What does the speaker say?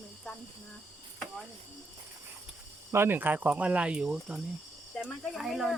เหมือนกันนะ101 101ขายของออนไลน์อยู่ตอนนี้ แต่มันก็ยังไม่เลิก